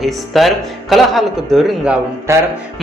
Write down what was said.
వహిస్తారు. కలహాలకు దూరంగా ఉంటారు.